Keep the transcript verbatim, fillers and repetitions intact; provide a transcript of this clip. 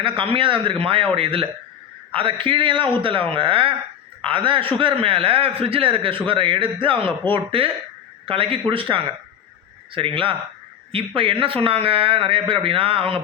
ஏன்னா கம்மியாக தான் இருந்திருக்கு மாயாவோட இதில். அதை கீழேலாம் ஊற்றலை அவங்க. அதை சுகர் மேலே ஃப்ரிட்ஜில் இருக்க சுகரை எடுத்து அவங்க போட்டு கலக்கி குடிச்சிட்டாங்க, சரிங்களா? இப்போ என்ன சொன்னாங்க நிறைய பேர் அப்படின்னா, அவங்க.